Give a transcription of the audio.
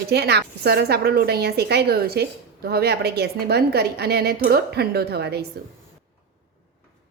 છે અને સરસ આપણો લોટ અહીંયા શેકાઈ ગયો છે. તો હવે આપણે ગેસને બંધ કરી અને એને થોડો ઠંડો થવા દઈશું.